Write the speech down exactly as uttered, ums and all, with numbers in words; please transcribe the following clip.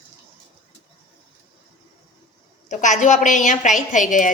તો કાજુ આપણે અહીંયા ફ્રાય થઈ ગયા.